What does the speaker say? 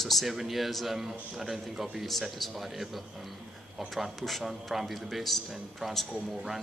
Or 7 years, I don't think I'll be satisfied ever. I'll try and push on, try and be the best, and try and score more runs.